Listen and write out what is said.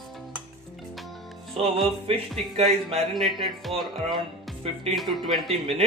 So our fish tikka is marinated for around 15 to 20 minutes.